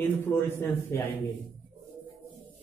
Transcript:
Inflorescence पे आएंगे।